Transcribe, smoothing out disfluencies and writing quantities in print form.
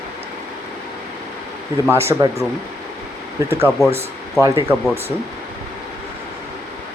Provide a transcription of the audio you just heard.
ఇది master bedroom with cupboards, quality cupboards.